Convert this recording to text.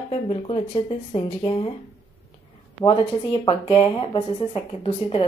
पे बिल्कुल अच्छे से सिंज गया है, बहुत अच्छे से ये पक गया है। बस इसे दूसरी तरह।